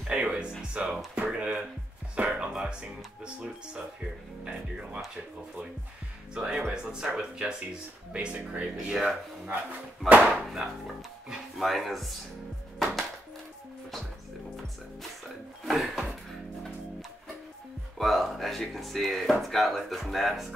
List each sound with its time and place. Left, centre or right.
0.1 s speech: centre
4.5 s speech: centre
6.3 s speech: centre
10.0 s speech: right
10.4 s speech: centre
12.7 s music: centre
15.6 s a sound: centre
17.9 s speech: centre